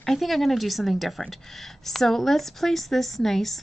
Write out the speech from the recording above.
I think I'm going to do something different. So let's place this nice